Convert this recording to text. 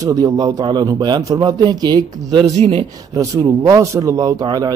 रज़ी अल्लाह तआला अन्हु बयान फरमाते हैं कि एक दर्जी ने रसूलुल्लाह सल्लल्लाहु तआला।